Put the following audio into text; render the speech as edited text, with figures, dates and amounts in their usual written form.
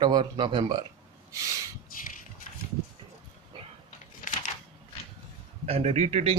October, November. And retreating.